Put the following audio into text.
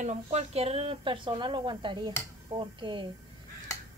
No cualquier persona lo aguantaría, porque